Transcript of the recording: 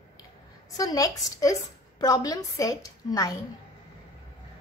So next is problem set 9.